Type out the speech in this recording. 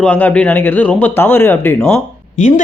அப்படின்னு நினைக்கிறது ரொம்ப தவறு அப்படின்னும். இந்த